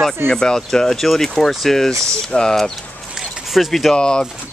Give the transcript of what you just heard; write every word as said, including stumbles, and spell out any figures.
Talking about uh, agility courses, uh, Frisbee dog,